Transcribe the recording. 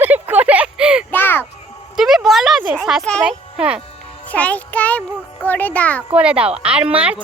করে দাও। তুমি বলো যে সাবস্ক্রাইব, হ্যাঁ, সাবস্ক্রাইব করে দাও, করে দাও। আর মার।